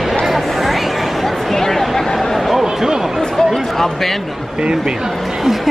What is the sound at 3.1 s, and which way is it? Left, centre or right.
Chatter, centre.